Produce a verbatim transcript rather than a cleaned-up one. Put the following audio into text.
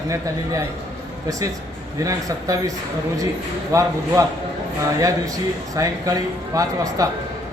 करण्यात आलेली आहे. तसेच दिनांक सत्तावीस रोजी वार बुधवार अ, या दिवशी सायंकाळी पाच वाजता.